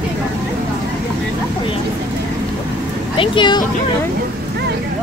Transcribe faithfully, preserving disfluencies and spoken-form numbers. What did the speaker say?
Thank you.